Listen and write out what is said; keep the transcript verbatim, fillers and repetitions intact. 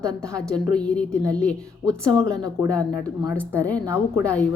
ಅಂತಹ ಜನರು ಈ ರೀತಿಯಲ್ಲಿ ಉತ್ಸವಗಳನ್ನು ಕೂಡ ನಡ್ ಮಾಡಿಸ್ತಾರೆ. ನಾವು ಕೂಡ.